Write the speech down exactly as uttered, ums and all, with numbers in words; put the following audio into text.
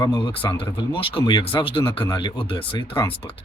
Вами Олександр Вельмошко, ми, як завжди, на каналі Одеса і Транспорт.